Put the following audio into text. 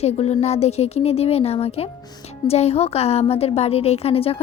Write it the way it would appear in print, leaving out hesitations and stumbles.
সেগুলো না দেখে কিনে দিবে না আমাকে। যাই হোক, আমাদের বাড়ির এখানে যখন।